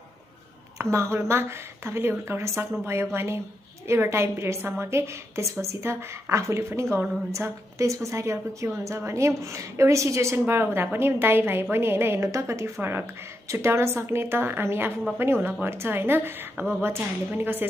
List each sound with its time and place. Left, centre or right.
0.7 s a woman's voice: right
10.3 s a woman's voice: right